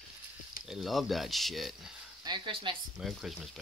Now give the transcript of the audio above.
They love that shit. Merry Christmas. Merry Christmas, baby.